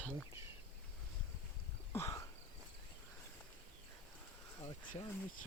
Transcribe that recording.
Бачиш? А ця не.